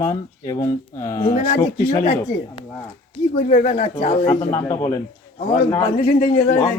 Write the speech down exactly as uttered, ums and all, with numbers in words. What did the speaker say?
এবং আহ, শক্তিশালী লোক। কি করবে এবার নাচছে। তো আপনার নামটা বলেন। আমার পারমিশন দিয়ে।